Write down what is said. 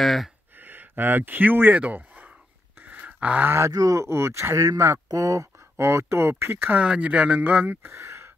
기후에도 아주 잘 맞고 또 피칸이라는 건